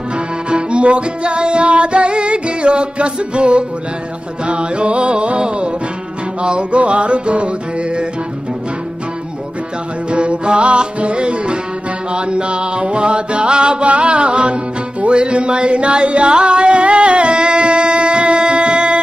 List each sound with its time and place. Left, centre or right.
0.5 s music: right
6.4 s music: right
10.1 s music: right